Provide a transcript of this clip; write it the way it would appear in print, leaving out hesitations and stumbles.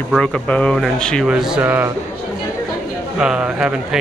Broke a bone and she was having pain.